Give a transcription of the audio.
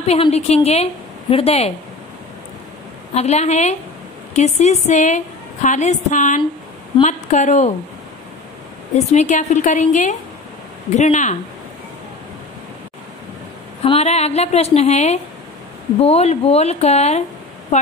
पे हम लिखेंगे हृदय। अगला है किसी से खाली स्थान मत करो, इसमें क्या फिल करेंगे? घृणा। हमारा अगला प्रश्न है बोल बोल कर।